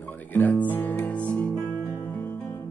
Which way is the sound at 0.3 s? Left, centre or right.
Left.